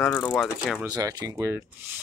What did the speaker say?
I don't know why the camera's acting weird.